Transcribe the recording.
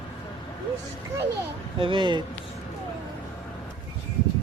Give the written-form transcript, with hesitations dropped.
Kale. Evet.